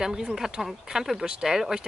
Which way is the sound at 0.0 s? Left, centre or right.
Centre.